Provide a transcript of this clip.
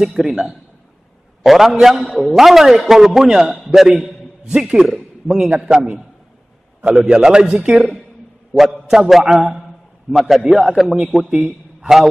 Zikrina. Orang yang lalai kolbunya dari zikir, mengingat kami. Kalau dia lalai zikir, wattaba'a, maka dia akan mengikuti.